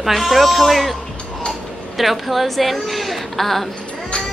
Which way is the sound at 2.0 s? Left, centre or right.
Centre.